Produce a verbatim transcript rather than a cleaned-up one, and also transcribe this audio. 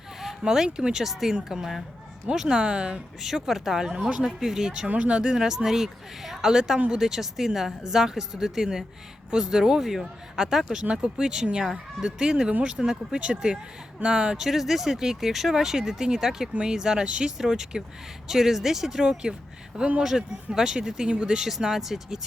Маленькими частинками. Можна щоквартально, можна в півріччя, можна один раз на рік, але там буде частина захисту дитини по здоров'ю, а також накопичення дитини. Ви можете накопичити на через десять років. Якщо вашій дитині, так як моїй зараз шість років, через десять років ви можете, вашій дитині буде шістнадцять, і ці